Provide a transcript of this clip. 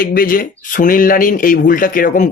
দেখবে যে সুনীল নারিন এই ভুলটা কীরকম।